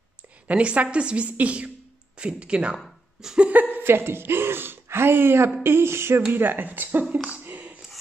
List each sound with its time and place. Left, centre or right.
0.5 s a woman's voice: right
3.2 s a sound: centre
3.8 s speech: right
6.3 s speech: right
7.4 s whispering: right